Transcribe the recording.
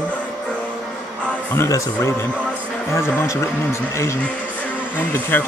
I don't know if that's a raven. It has a bunch of written names in Asian. One of the characters.